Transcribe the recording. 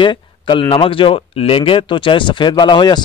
कल नमक जो लेंगे तो चाहे सफ़ेद वाला हो या।